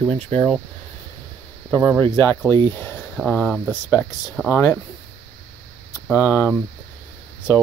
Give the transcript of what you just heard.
2-inch barrel. Don't remember exactly the specs on it. So